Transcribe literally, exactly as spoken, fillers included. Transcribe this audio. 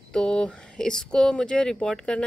तो इसको मुझे रिपोर्ट करना।